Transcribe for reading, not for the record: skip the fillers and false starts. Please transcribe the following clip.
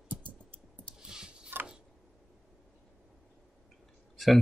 Sen.